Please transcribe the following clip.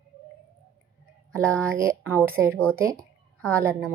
అలాగే out side పోతే hall అన్నమాట.